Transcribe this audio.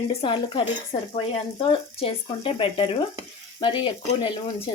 2 సార్లు కర్రీకి సరిపోయేంత చేసుకుంటే బెటరు. మరి ఎక్కువ నిల్వ ఉంచే.